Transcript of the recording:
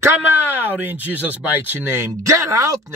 Come out in Jesus' mighty name. Get out.